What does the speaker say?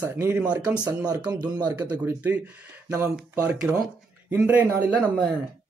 நீதி மார்க்கம், சன்மார்க்கம், துன்மார்க்கத்தை குறித்து நம்ம பார்க்கிறோம். இன்றைய நாளில் நம்ம